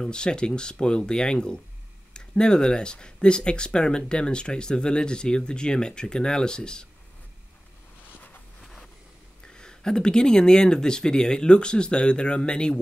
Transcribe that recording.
On settings spoiled the angle. Nevertheless, this experiment demonstrates the validity of the geometric analysis. At the beginning and the end of this video, it looks as though there are many